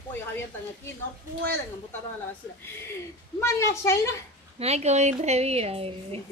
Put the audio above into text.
Pollos avientan aquí, no pueden botarlos a la basura. María Sheila. Ay, qué bonito se mira.